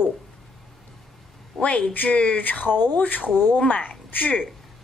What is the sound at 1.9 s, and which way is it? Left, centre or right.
Speech, left.